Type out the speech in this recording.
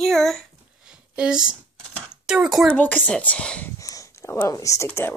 Here is the recordable cassette. Now why don't we stick that